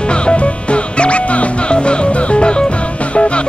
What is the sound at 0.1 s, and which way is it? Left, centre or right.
Music, left.